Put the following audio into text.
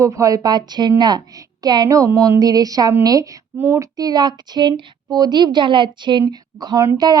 ফল পাচ্ছেন না? কেন মন্দিরের সামনে মূর্তি রাখছেন, প্রদীপ জ্বালাচ্ছেন, ঘণ্টা।